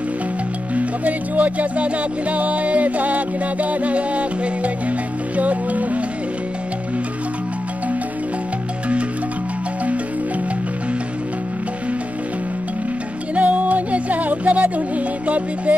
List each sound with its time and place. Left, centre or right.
0.7 s music: right
13.3 s music: right